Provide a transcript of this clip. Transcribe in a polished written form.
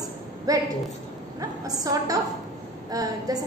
Wet, ना, a sort of जैसे।